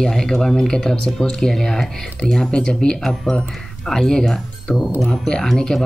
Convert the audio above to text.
है, गवर्नमेंट के तरफ से पोस्ट किया गया है। तो यहाँ पे जब भी आप आइएगा तो वहाँ पे आने के बाद।